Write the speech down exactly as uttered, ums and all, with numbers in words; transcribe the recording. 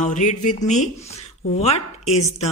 Now read with me. What is the